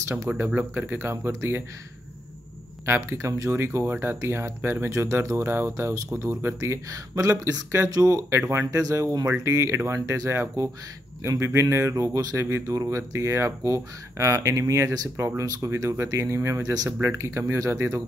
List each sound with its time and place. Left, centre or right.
0.6 s speech: right
2.9 s speech: right
8.3 s speech: right